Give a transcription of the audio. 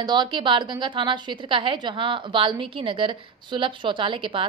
इंदौर के बाणगंगा थाना क्षेत्र का है, जहां वाल्मीकि नगर सुलभ शौचालय के पास